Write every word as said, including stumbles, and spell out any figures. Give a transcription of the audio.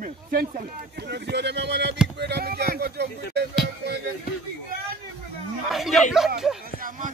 Sense. You know, see them man a big brother, me can't go jump with them.